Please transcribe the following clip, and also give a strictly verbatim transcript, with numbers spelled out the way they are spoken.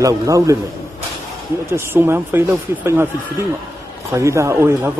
Laulau lelei. Ia e te susu mai lava ma fai lau faiga filifiliga. Fai la oe lava.